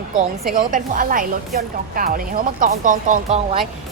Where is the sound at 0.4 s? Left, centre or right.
Right.